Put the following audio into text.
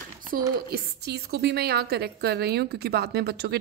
सो इस चीज़ को भी मैं यहाँ करेक्ट कर रही हूँ क्योंकि बाद में बच्चों के।